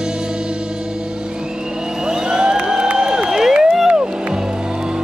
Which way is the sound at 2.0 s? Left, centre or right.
Centre.